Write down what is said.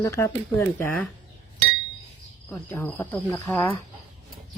นะคะเพื่อนๆจ๋า ก่อนจะห่อข้าวต้มนะคะ